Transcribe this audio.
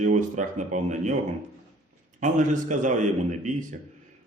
Його страх напав на нього. Але же сказав йому: "Не бійся".